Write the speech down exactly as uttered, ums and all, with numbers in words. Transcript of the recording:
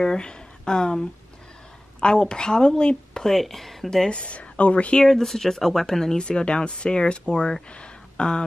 Um, I will probably put this over here. This is just a weapon that needs to go downstairs, or um,